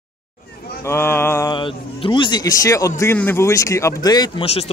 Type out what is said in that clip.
Друзі, і ще один невеличкий апдейт. Ми щось